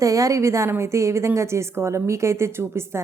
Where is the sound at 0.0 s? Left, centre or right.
Right.